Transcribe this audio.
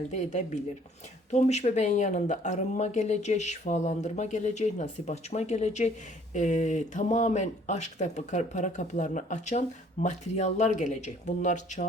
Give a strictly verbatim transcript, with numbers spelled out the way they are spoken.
Edebilir. Tombiş bebeğin yanında arınma gelecek, şifalandırma gelecek, nasip açma gelecek, e, tamamen aşk ve para kapılarını açan materyallar gelecek. Bunlar çağ.